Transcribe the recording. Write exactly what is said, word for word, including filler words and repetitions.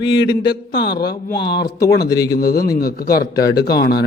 വീടിന്റെ തറ വാർത്ത് പണിതിരിക്കുന്നത് നിങ്ങൾക്ക് കറക്റ്റായിട്ട് കാണാൻ.